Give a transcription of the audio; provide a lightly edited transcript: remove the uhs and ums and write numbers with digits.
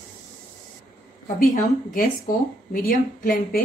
अभी हम गैस को मीडियम फ्लेम पे।